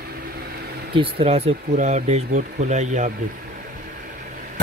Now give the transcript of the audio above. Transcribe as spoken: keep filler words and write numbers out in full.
किस तरह से पूरा डैशबोर्ड खोला है ये आप देखिए।